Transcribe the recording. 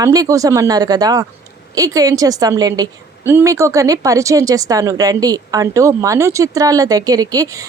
Family కోసం అన్నారు కదా, ఇక ఏం చేస్తాంలేండి, మీకు ఒకరిని పరిచయం చేస్తాను రండి అంటూ మను చిత్రాల దగ్గరికి.